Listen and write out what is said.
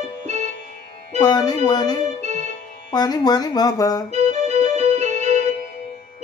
Pani pani pani pani ma pa.